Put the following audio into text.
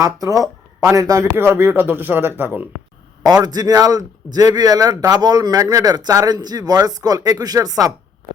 মাত্র পানির দামে বিক্রি করার ভিডিওটা ধৈর্য সহকারে দেখতে থাকুন। অরিজিনাল জেবিএল এর double ম্যাগনেটের 4 inch voice call 21-এর sub.